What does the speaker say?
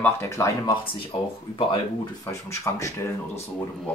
Der Kleine macht sich auch überall gut, vielleicht vom Schrank stellen oder so, oder wo.